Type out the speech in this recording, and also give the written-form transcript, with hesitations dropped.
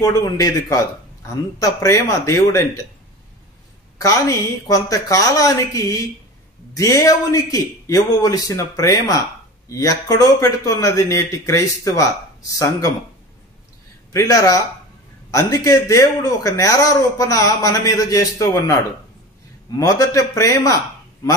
కూడా ఉండేది కాదు. అంత ప్రేమ దేవుడంటే. కానీ కొంతకాలానికి దేవునికి ఇవ్వవలసిన ప్రేమ ఎక్కడో పెడుతున్నది నేటి క్రైస్తవ సంఘము. ప్రియులారా, అందుకే దేవుడు ఒక నేరారోపణ మన మీద చేస్తూ ఉన్నాడు. మొదట ప్రేమ.